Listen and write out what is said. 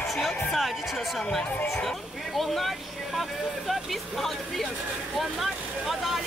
Suçu yok, sadece çalışanlar suçlu. Onlar haksızsa biz haklıyız. Onlar adalet.